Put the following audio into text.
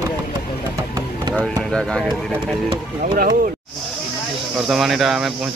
ଯାଉଛୁ ଏଇଟା ଗାଁକେ ଧୀରେ ଧୀରେ। ବର୍ତ୍ତମାନ ଏଇଟା ଆମେ ପହଞ୍ଚି।